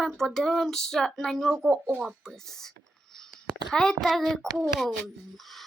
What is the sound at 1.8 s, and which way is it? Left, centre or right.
Speech, centre.